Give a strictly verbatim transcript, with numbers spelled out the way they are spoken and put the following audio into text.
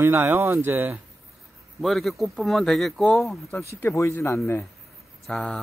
보이나요? 이제 뭐 이렇게 꽃 보면 되겠고 좀 쉽게 보이진 않네. 자.